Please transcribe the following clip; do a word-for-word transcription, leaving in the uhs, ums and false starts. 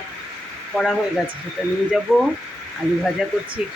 করা হয়ে গেছে, সেটা নিয়ে যাব। আলু ভাজা করছি।